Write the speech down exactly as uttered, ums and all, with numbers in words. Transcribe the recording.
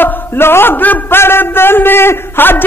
लोग पढ़दे ने हज।